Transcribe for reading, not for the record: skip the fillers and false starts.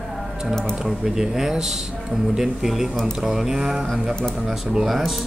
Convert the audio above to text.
Rencana kontrol BPJS, kemudian pilih kontrolnya, anggaplah tanggal 11.